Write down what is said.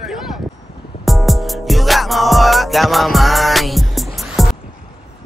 You got my heart, got my mind.